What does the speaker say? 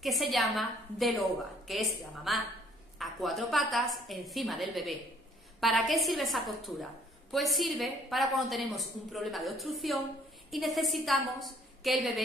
Que se llama de loba, que es la mamá a cuatro patas encima del bebé. ¿Para qué sirve esa postura? Pues sirve para cuando tenemos un problema de obstrucción y necesitamos que el bebé